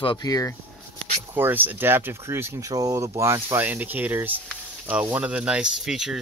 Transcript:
Up here, of course, adaptive cruise control, the blind spot indicators. One of the nice features.